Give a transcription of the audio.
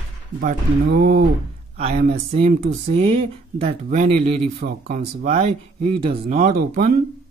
But no, I am ashamed to say that when a lady frog comes by, he does not open.